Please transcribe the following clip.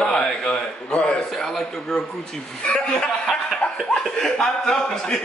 Go ahead, go ahead. Go ahead. I said I like your girl coochie. I told you.